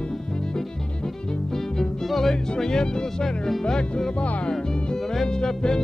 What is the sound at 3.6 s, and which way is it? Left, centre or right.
Music, left.